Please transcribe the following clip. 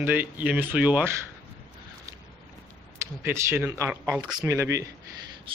Yemi suyu var. Pet şişenin alt kısmıyla bir